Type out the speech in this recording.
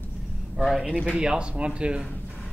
All right, anybody else want to?